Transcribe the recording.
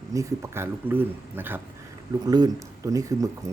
นี่คือปากกาลูกลื่นนะครับ ลูกลื่นตัวนี้คือหมึกของ